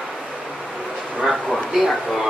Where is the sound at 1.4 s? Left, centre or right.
Centre.